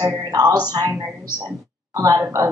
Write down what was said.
and Alzheimer's and a lot of